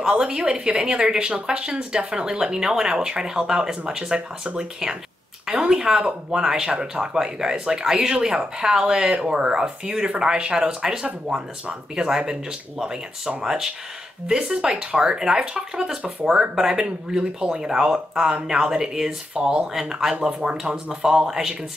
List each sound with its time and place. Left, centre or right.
0.0 s a woman's voice: right
20.2 s a woman's voice: right